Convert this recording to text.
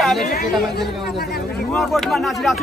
नुवाकोटमा नाचिरहेको छु।